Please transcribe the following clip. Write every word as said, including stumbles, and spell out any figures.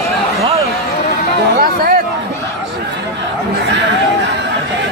Bola set.